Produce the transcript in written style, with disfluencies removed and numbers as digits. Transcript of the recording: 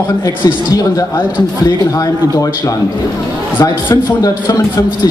Existierende Altenpflegeheim in Deutschland. Seit 555